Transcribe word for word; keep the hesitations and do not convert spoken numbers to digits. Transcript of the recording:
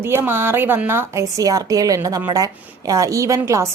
പുതിയ മാറി വന്ന S C R ടികളുണ്ട് നമ്മുടെ ഈവൻ ക്ലാസ്.